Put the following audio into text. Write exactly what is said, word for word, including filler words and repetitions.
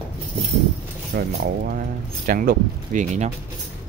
Rồi mẫu trắng đục viền inox.